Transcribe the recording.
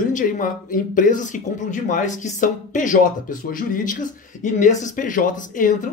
Aí empresas que compram demais, que são PJ, pessoas jurídicas, e nesses PJs entram.